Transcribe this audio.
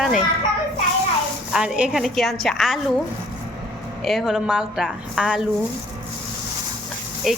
নেই। আর এখানে কি আনছে? আলু, এ হলো মালটা, আলু। এই।